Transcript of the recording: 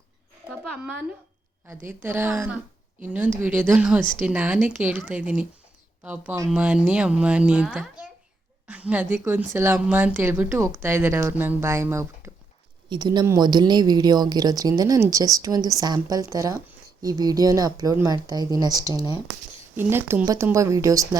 ಪಾಪ ಅಮ್ಮನು. ಅದೇ ಥರ ಇನ್ನೊಂದು ವೀಡಿಯೋದಲ್ಲೂ ಅಷ್ಟೇ, ನಾನೇ ಕೇಳ್ತಾ ಇದ್ದೀನಿ, ಪಾಪ ಅಮ್ಮ ಅನ್ನಿ ಅಮ್ಮ ಅನ್ನಿ ಅಂತ. ಅದಕ್ಕೊಂದ್ಸಲ ಅಮ್ಮ ಅಂತ ಹೇಳ್ಬಿಟ್ಟು ಹೋಗ್ತಾ ಇದ್ದಾರೆ ಅವ್ರು ನಂಗೆ ಬಾಯ್ ಮಾಡಿಬಿಟ್ಟು. ಇದು ನಮ್ಮ ಮೊದಲನೇ ವೀಡಿಯೋ ಆಗಿರೋದ್ರಿಂದ ನಾನು ಜಸ್ಟ್ ಒಂದು ಸ್ಯಾಂಪಲ್ ಥರ ಈ ವಿಡಿಯೋನ ಅಪ್ಲೋಡ್ ಮಾಡ್ತಾಯಿದ್ದೀನಿ ಅಷ್ಟೇ. ಇನ್ನು ತುಂಬ ತುಂಬ ವೀಡಿಯೋಸ್ನ.